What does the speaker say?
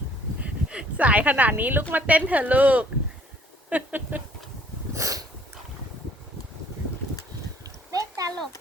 สายขนาดนี้ลุกมาเต้นเถอะลูก ไม่ตลก